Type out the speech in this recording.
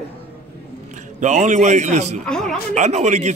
The only way, listen, I know where to get.